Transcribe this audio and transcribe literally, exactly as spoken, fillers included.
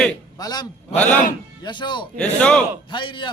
బలం, బలం, యశో, యశో, ధైర్యం.